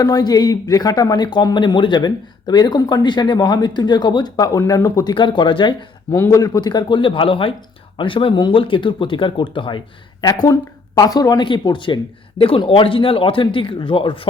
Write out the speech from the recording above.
নয় যে এই রেখাটা মানে কম মানে মরে যাবেন, তবে এরকম কন্ডিশনে মহামৃত্যুঞ্জয় কবচ বা অন্যান্য প্রতিকার করা যায়। মঙ্গলের প্রতিকার করলে ভালো হয়। অনেক সময় মঙ্গল কেতুর প্রতিকার করতে হয়। এখন পাথর অনেকেই পড়ছেন, দেখুন অরিজিনাল অথেন্টিক।